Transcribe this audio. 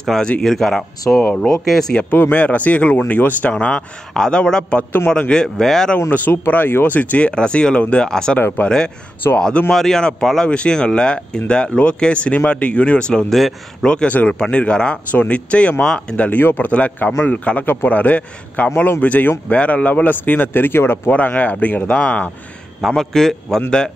கனகராஜ் இருக்காராம். ஸோ லோகேஷ் எப்பவுமே ரசிகர்கள் ஒன்று யோசிச்சாங்கன்னா அதை விட 10 மடங்கு வேற ஒன்று சூப்பராக யோசித்து ரசிகர்களை வந்து அசர வைப்பார். ஸோ அது மாதிரியான பல விஷயங்களில் இந்த லோகேஷ் சினிமாட்டிக் யூனிவர்ஸில் வந்து லோகேஷ் அவர்கள் பண்ணியிருக்காராம். ஸோ நிச்சயமாக இந்த லியோ படத்தில் கமல் கலக்க போகிறாரு. கமலும் விஜயும் வேற லெவலில் ஸ்க்ரீனை தெறிக்க விட போகிறாங்க அப்படிங்கிறது தான் நமக்கு வந்த.